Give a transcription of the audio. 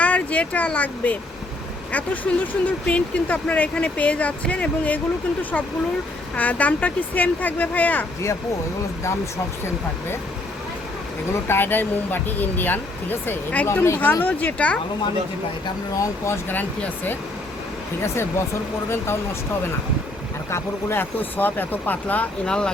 আর যেটা লাগবে, এত সুন্দর সুন্দর প্রিন্ট কিন্তু আপনারা এখানে পেয়ে যাচ্ছেন। এবং এগুলো কিন্তু সবগুলোর দামটা কি সেম থাকবে ভাইয়া? জি আপু, এগুলোর দাম সব সেম থাকবে। এগুলো টাইডাই মোমবাটি ইন্ডিয়ান, ঠিক আছে? এগুলো আমরা এখানে একদম ভালো যেটা। ভালো মানের যেটা, এটা আপনার রং কস গ্যারান্টি আছে, ঠিক আছে? বছর পরবেন তাও নষ্ট হবে না। আর কাপড়গুলো এত সফট, এত পাতলা, ইনার।